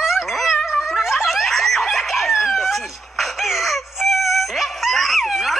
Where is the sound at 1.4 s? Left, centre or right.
Centre.